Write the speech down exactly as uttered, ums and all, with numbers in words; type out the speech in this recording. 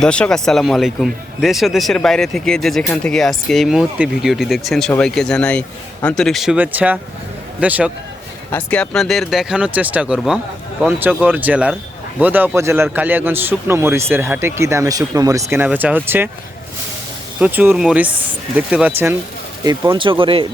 দর্শক আসসালামু আলাইকুম। দেশ ও দেশের বাইরে থেকে যে যেখান থেকে আজকে এই মুহূর্তে ভিডিওটি দেখছেন সবাইকে জানাই আন্তরিক শুভেচ্ছা। দর্শক, আজকে আপনাদের দেখানোর চেষ্টা করব পঞ্চগড় জেলার বোদা উপজেলার কালিয়াগঞ্জ শুকনো মরিচের হাটে কী দামে শুকনো মরিচ কেনা বেচা হচ্ছে। প্রচুর মরিচ দেখতে পাচ্ছেন এই পঞ্চগড়ে।